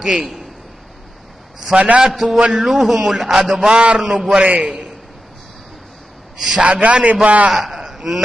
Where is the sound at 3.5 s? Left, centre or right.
Centre.